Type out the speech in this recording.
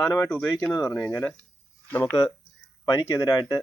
പ്രധാനമായിട്ട് ഉപയോഗിക്കുന്നതെന്ന് പറഞ്ഞു കഴിഞ്ഞാൽ നമുക്ക് പനിക്കെതിരായിട്ട്.